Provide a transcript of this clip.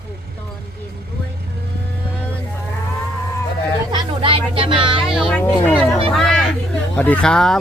ตอนเย็นด้วยเถิด เดี๋ยวถ้าหนูได้หนูจะมาอีก สวัสดีครับ